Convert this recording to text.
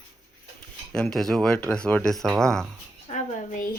ఏం Teju, white rice వడ్డిస్తావా? బాబాయ్.